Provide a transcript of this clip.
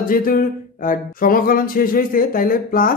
যেহেতু সমাকলন শেষ হয়েছে, তাইলে প্লাস।